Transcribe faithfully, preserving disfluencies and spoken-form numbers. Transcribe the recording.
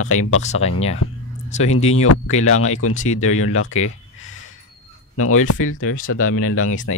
Nakaimbak sa kanya. So hindi nyo kailangan i-consider yung laki ng oil filter sa dami ng langis na.